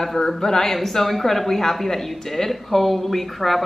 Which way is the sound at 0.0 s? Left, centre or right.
Centre.